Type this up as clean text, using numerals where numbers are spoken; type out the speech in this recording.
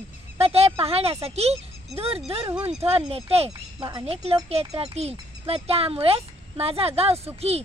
व ते पाहण्यासाठी दूर दूरहून थोर नेते व अनेक लोक येत राहतील व त्यामुळेच माझा गाव सुखी.